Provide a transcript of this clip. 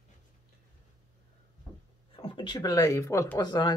Would you believe, while I was ironing